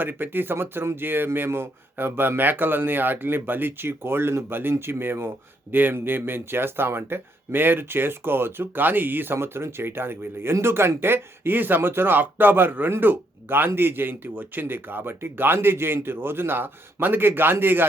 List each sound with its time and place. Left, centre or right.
0.0 s speech: right